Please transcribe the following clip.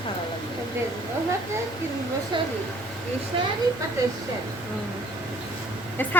বেচবো হাটে, কিনবো শাড়ি, এই শাড়ি পাটের শাড়ি।